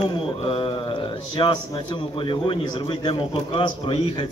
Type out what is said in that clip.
Зараз на цьому полігоні зробити демопоказ, проїхати.